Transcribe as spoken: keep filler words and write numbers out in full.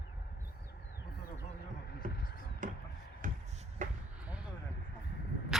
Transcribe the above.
Bu tarafa oraya bakın. Onu da öğrenmiş oldum.